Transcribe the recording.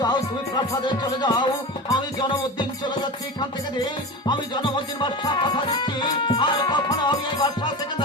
যাও, তুমি প্রাসাদে চলে যাও, আমি জনমুদ্দিন চলে যাচ্ছি এখান থেকে। আমি জনমুদ্দিন বাদশাহ কথা দিচ্ছি, আর কখনো আমি এই বাদশাহ থেকে।